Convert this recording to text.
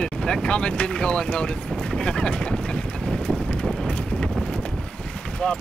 That comment didn't go unnoticed.